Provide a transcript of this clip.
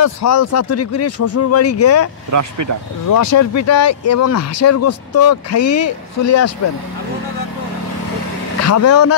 ছল চাতুরি করে শ্বশুর বাড়ি গিয়ে রসপিঠা, রসের পিঠা এবং হাঁসের গোস্ত খাইয়ে চলে আসবেন। খাবেও না।